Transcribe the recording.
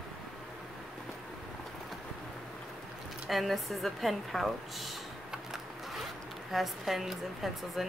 And this is a pen pouch. It has pens and pencils in